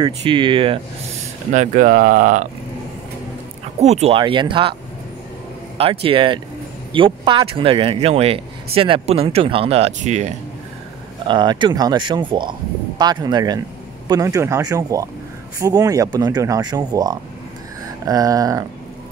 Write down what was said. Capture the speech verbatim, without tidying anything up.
去那个顾左而言他，而且有八成的人认为现在不能正常的去，呃，正常的生活，八成的人不能正常生活，复工也不能正常生活，呃。